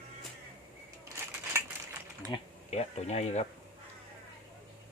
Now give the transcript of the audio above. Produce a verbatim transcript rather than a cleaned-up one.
เนี่ยแกะตัวใหญ่ครับ